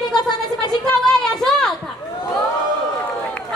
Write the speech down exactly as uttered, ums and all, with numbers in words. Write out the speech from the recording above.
Gostou das rimas de Cauê e A J?